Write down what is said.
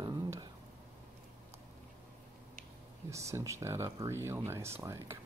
you cinch that up real nice like.